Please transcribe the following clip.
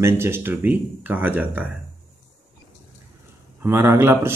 Manchester भी कहा जाता है। हमारा अगला प्रश्न।